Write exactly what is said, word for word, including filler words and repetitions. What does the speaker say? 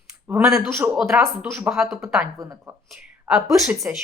В мене дуже одразу дуже багато питань виникло. А, Пишеться,